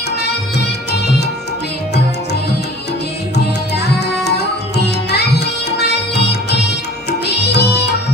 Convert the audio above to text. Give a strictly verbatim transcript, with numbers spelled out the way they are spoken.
मल के मैं तुझे नहलाऊंगी, मल मल के मेरी।